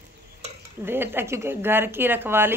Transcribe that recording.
देर तक, क्योंकि घर की रखवाली।